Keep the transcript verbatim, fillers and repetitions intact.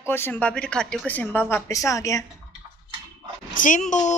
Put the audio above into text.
को सिम्बा भी दिखाती हूँ कि सिम्बा वापस आ गया। सिम्बू।